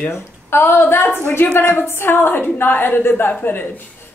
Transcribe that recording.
Oh, that's, would you have been able to tell had you not edited that footage?